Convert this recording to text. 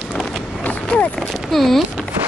ううん。